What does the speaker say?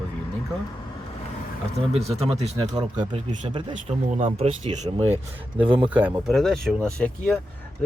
Повільненько. Автомобіль з автоматичною коробкою переключення передач, тому нам простіше. Ми не вимикаємо передачі, у нас як є.